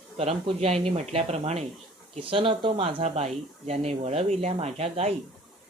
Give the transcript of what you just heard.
परमपूज्य आईंनी म्हटल्याप्रमाणे, किसन तो माझा बाई, ज्याने वळविल्या माझ्या गायी.